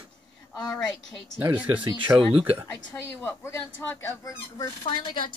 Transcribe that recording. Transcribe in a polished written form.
All right, KT. Now we just got to see Cho Luca. I tell you what, we're going to talk. We're finally going to